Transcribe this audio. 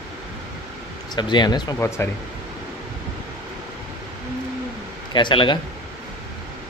सब्जियां हैं ना इसमें बहुत सारी। कैसा लगा?